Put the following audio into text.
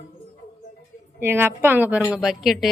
எங்கள் அப்பா அங்கே பாருங்க பக்கெட்டு.